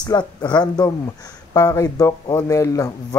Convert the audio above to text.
Slot random para kay Doc Onel.